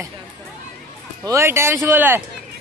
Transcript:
ओए टाइम से बोला है।